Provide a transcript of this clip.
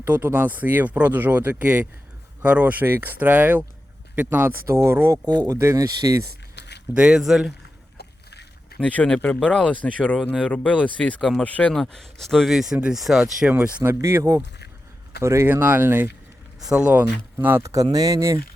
Тут у нас є в продажу отакий хороший X-Trail 15-го року, 1,6 дизель. Нічого не прибиралось, нічого не робилось, свійська машина, 180 чимось на бігу. Оригінальний салон на тканині.